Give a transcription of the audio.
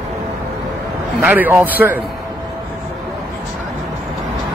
Now they offsetting.